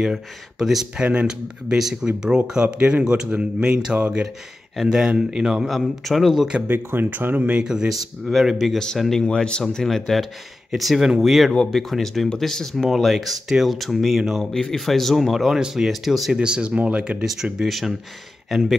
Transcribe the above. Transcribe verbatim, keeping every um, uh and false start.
But this pennant basically broke up, didn't go to the main target. And then, you know, I'm, I'm trying to look at Bitcoin, trying to make this very big ascending wedge, something like that. It's even weird what Bitcoin is doing, but this is more like still to me, you know, if, if I zoom out, honestly, I still see this is more like a distribution, and Bitcoin.